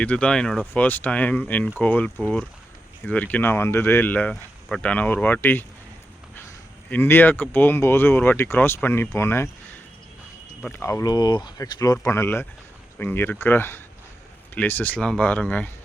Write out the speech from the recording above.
இதுதான் என்னோடய first time in Kohalpur. இது வரைக்கும் நான் வந்ததே இல்லை. பட் ஆனால் ஒரு வாட்டி இந்தியாவுக்கு போகும்போது ஒரு வாட்டி க்ராஸ் பண்ணி போனேன். பட் அவ்வளோ எக்ஸ்ப்ளோர் பண்ணலை. ஸோ இங்கே இருக்கிற பிளேசஸ்லாம் பாருங்கள்.